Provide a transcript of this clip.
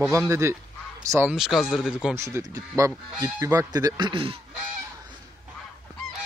Babam dedi salmış kazları dedi komşu dedi. Git bir bak dedi.